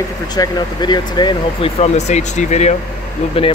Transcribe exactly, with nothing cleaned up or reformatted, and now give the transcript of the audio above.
Thank you for checking out the video today, and hopefully from this H D video, you've been able